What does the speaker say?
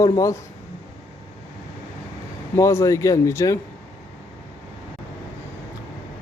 Normal. Mağazaya gelmeyeceğim.